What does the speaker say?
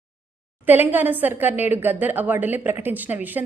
తెలంగాణ సర్కార్ నేడు గద్దర్ అవార్డుల్ని ప్రకటించిన విషయం.